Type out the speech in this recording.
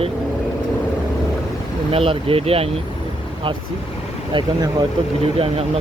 মেলার গেটে আমি আসছি। এখানে হয়তো ভিডিওটি আমি আপনার।